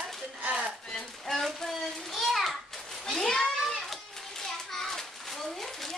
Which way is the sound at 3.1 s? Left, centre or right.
Centre.